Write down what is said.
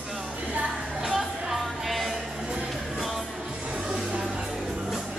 So it was fun and.